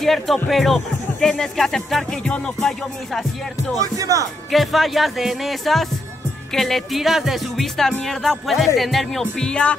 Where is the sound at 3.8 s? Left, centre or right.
Right.